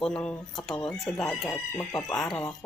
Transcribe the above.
Ng katawan sa dagat. Magpapaaraw ako.